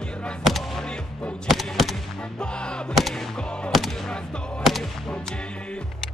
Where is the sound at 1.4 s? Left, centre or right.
Centre.